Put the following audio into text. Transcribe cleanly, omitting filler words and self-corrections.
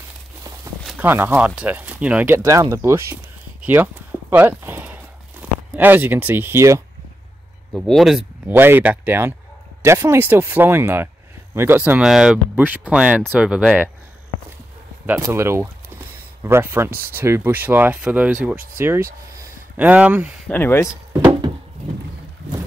Kind of hard to, you know, get down the bush here, but as you can see here, the water's way back down. Definitely still flowing though. We've got some bush plants over there. That's a little reference to Bush Life for those who watch the series. Anyways.